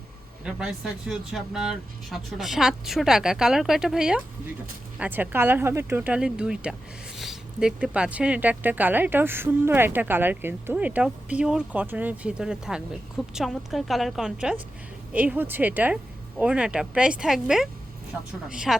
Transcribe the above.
এটার প্রাইস থাকছে হচ্ছে আপনার 700 টাকা। 700 টাকা। কালার কয়টা ভাইয়া? দুইটা। আচ্ছা, কালার হবে টোটালি দুইটা। দেখতে পাচ্ছেন এটা একটা কালার, এটাও সুন্দর একটা কালার কিন্তু, এটাও পিওর কটনের ভিতরে থাকবে, খুব চমৎকার কালার কন্ট্রাস্ট। এই হচ্ছে এটার ওড়নাটা, প্রাইস থাকবে 700 টাকা।